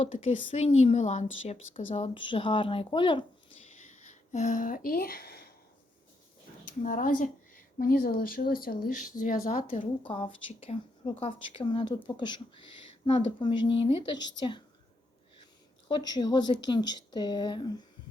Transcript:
Такий синій меланж, я б сказала, дуже гарний колір. І наразі мені залишилося лише зв'язати рукавчики. Рукавчики у мене тут поки що на допоміжній ниточці. Хочу його закінчити.